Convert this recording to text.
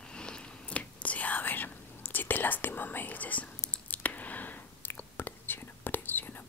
Sí, a ver, si te lastimo me dices. Presiona, presiona.